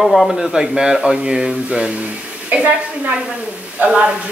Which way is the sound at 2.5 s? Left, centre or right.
Right.